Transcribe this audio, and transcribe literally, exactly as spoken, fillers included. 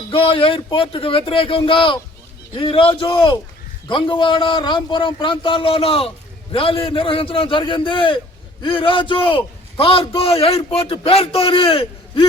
Cargo airport కు వ్యతిరేకంగా ఈ రోజు గంగవాడ, రాంపురం ప్రాంతాల్లోన ర్యాలీ నిర్వహించడం జరిగింది. ఈ రోజు కార్గో ఎయిర్పోర్ట్ పేరుతోని ఈ